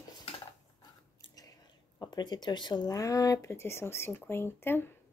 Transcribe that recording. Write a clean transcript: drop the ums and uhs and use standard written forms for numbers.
Ó, protetor solar, proteção 50.